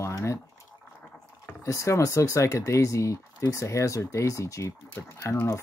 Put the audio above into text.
On it. This almost looks like a Daisy, Dukes of Hazzard Daisy Jeep, but I don't know if